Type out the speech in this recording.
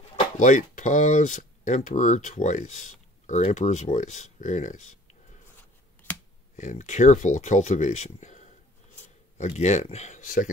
Light Paws, Emperor Twice, or Emperor's Voice. Very nice. And Careful Cultivation. Again, second.